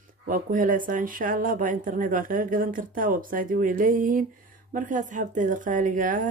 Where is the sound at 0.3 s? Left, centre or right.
Right.